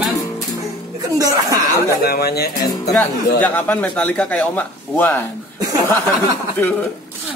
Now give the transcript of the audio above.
Kendor apa? Namanya enter kendor. Enggak, sejak kapan Metallica kayak Oma? One, one, two.